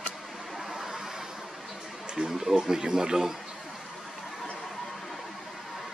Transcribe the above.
Die sind auch nicht immer da.